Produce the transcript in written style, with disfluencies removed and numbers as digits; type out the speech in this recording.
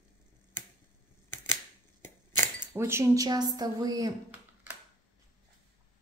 Очень часто вы